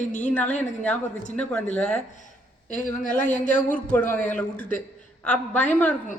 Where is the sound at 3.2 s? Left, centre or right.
Centre.